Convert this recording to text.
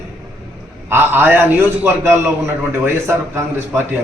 ఆయా నియోజకవర్గాల్లో ఉన్నటువంటి వైఎస్ఆర్ కాంగ్రెస్ పార్టీ.